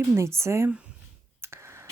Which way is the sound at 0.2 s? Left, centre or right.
Right.